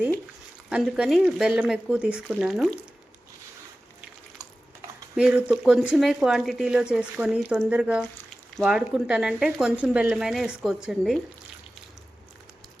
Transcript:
అందుకని బెల్లం ఎక్కువ తీసుకున్నాను. మీరు కొంచెమే క్వాంటిటీలో చేసుకొని తొందరగా వాడుకుంటానంటే కొంచెం బెల్లమైనా వేసుకోవచ్చండి.